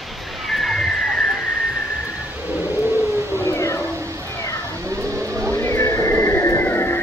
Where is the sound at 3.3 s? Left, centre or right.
Left.